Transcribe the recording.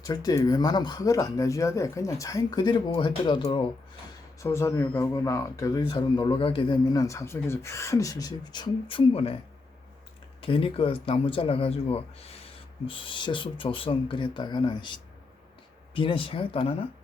절대 웬만하면 허가를 안 내줘야 돼. 그냥 자연 그대로 보고 했더라도 서울 사람이 가거나 대도시 사람 놀러 가게 되면은 산속에서 편히 쉴 수 충분해. 괜히 그 나무 잘라가지고 쇠숲 조성 그랬다가는 비는 생각도 안 하나?